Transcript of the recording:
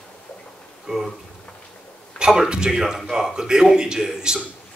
그 파벌 투쟁이라든가 그 내용이 이제 있었.